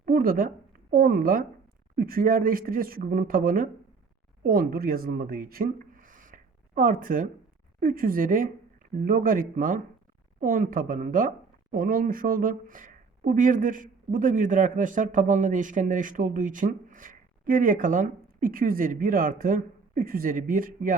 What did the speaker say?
Burada da 10 ile 3'ü yer değiştireceğiz. Çünkü bunun tabanı 10'dur yazılmadığı için. Artı 3 üzeri logaritma 10 tabanında 10 olmuş oldu. Bu 1'dir. Bu da 1'dir arkadaşlar. Tabanla değişkenler eşit olduğu için. Geriye kalan 2 üzeri 1 artı 3 üzeri 1.